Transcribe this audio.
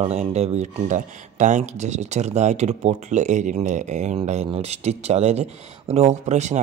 എന്റെ വീട്ടിന്റെ tank just ചെറുതായിട്ടൊരു പൊട്ടൽ ഉണ്ടായിരുന്നു, ഒരു സ്റ്റിച്ച്, അതായത് ഒരു ഓപ്പറേഷൻ.